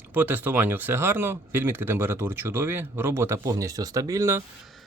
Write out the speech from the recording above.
По тестуванню все гарно, відмітки температур чудові, робота повністю стабільна.